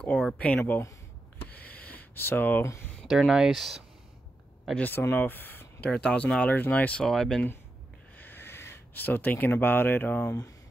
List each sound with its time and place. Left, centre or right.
0.0 s speech: centre
1.4 s a sound: left
3.1 s speech: centre
4.7 s speech: left
7.1 s speech: centre
8.2 s speech: left